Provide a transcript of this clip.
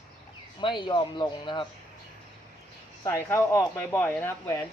ไม่ยอมลงนะครับ ใส่เข้าออกบ่อยๆนะครับ แหวน